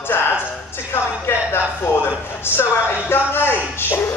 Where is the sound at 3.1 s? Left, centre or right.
Left.